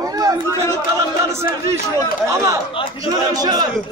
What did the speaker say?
Bu takım taraftarı sevdiği için oluyor. Ama şöyle bir şey var.